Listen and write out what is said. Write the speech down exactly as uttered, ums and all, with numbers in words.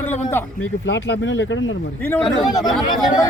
అంతా. మీకు ఫ్లాట్లు అమ్మిన వాళ్ళు ఎక్కడ ఉన్నారు మరి? ఈయన.